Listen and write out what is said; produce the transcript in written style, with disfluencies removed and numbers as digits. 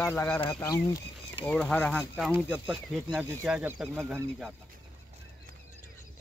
लगा रहता हूँ और हर हाँकता हूँ जब तक खेत ना जुचा, जब तक मैं घर नहीं जाता।